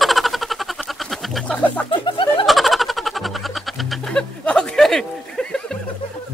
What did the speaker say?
Okay.